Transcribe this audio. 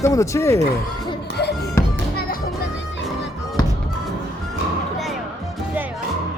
너무 좋지? 아, 나 뭔가 넣을 수 있을 것 같아. 기다려, 기다려.